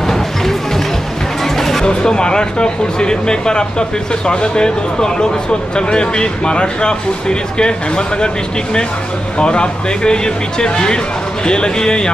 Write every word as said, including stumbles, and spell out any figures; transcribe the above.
दोस्तों, Maharashtra food series में एक बार आपका फिर से स्वागत है। दोस्तों, हम लोग इस वक्त चल रहे हैं अभी महाराष्ट्र फूड सीरीज़ के अहमदनगर डिस्ट्रिक्ट में और आप देख रहे हैं ये पीछे भीड़ ये लगी है यहाँ।